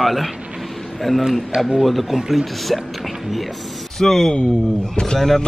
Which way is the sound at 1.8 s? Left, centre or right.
Centre.